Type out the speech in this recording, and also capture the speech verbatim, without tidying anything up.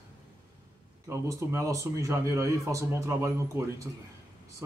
Que o Augusto Melo assume em janeiro aí e faça um bom trabalho no Corinthians, velho.